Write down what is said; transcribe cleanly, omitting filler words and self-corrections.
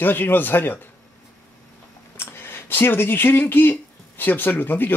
Иначе они у вас сгорят. Все вот эти черенки, все абсолютно, видите,